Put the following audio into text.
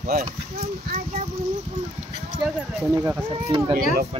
Kenika ase clean khan.